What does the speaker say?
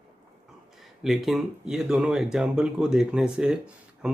लेकिन ये दोनों एग्जाम्पल को देखने से हम।